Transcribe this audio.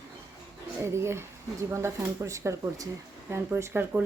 এদিকে জীবনদা ফ্যান পরিষ্কার করছে, ফ্যান পরিষ্কার করলে।